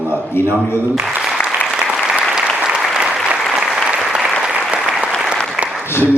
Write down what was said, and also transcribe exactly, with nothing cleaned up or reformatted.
İnanıyorum. Şimdi.